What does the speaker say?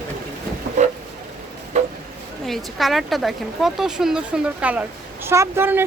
এই যে কালারটা দেখেন, কত সুন্দর সুন্দর কালার, সব ধরনের।